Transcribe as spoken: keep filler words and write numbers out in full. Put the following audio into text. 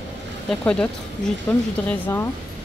Il y a quoi d'autre? Jus de pomme, jus de raisin.